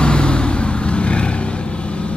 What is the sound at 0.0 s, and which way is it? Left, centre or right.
Vehicle, left.